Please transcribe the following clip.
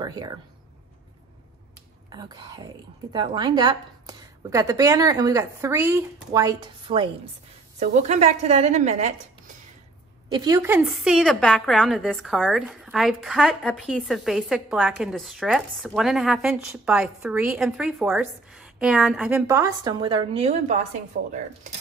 Here. Okay, get that lined up. We've got the banner and we've got three white flames. So we'll come back to that in a minute. If you can see the background of this card, I've cut a piece of basic black into strips, 1.5 inch by 3 3/4, and I've embossed them with our new embossing folder.